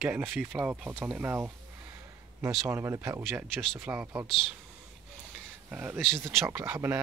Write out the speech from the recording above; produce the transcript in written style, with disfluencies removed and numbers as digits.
Getting a few flower pods on it now. No sign of any petals yet, just the flower pods. This is the chocolate habanera.